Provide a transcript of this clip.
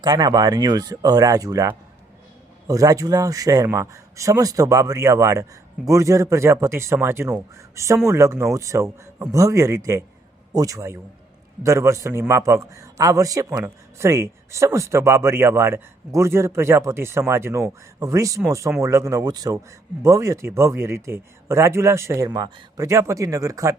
Kanabar news, Rajula. Rajula શહેરમાં સમસ્ત બાબરિયાવાડ ગુર્જર પ્રજાપતિ સમાજનો સમૂહ લગ્ન ઉત્સવ ભવ્ય રીતે ઉજવાયો. દર વર્ષની માફક આ વર્ષે પણ શ્રી સમસ્ત બાબરિયાવાડ ગુર્જર પ્રજાપતિ સમાજનો 20મો સમૂહ લગ્ન ઉત્સવ ભવ્યથી ભવ્ય રીતે રાજુલા શહેરમાં પ્રજાપતિ નગર ખાતે.